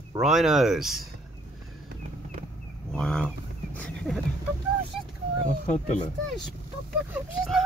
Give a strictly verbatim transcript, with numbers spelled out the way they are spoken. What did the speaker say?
Rhinos. Wow. Daar gaan hulle. Papa, ons is nou.